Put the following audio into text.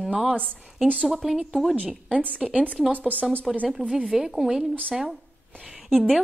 Nós em sua plenitude, antes que nós possamos, por exemplo, viver com Ele no céu. E Deus